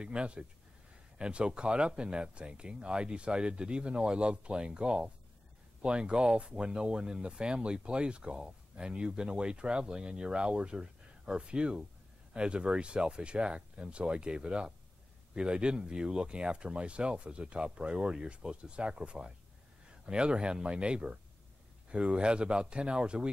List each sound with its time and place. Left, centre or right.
0.0 s speech: centre